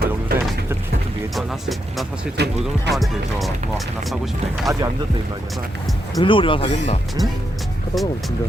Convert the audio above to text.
노점상에서 직접 준비했다. 나 사실 저 노점상한테 저 뭐 하나 사고 싶네. 아직 안 졌다 이 말이야. 별로 우리만 사겠나? 응? 하다 보면 진짜.